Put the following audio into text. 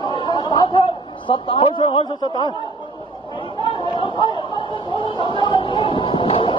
實彈，開槍開槍實彈。